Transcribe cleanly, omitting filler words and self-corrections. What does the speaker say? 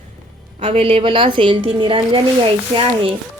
Available असेल ती निरांजनी घ्यायची आहे.